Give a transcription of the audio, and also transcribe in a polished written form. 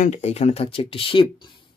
এইখানে থাকছে একটি শিপ।